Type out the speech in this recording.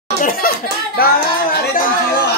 अरे तुम जियो।